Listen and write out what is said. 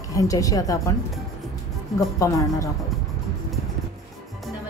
ह्यांच्याशी आता आपण गप्पा मारणार आहोत.